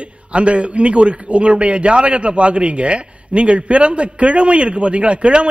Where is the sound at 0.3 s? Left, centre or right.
Right.